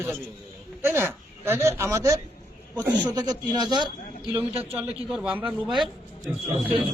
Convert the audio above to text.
যাবে, তাই না? তাহলে আমাদের 2500 থেকে 3000 কিলোমিটার চললে কি করবো আমরা? লুবাইল।